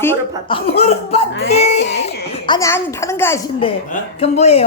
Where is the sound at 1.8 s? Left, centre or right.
Left.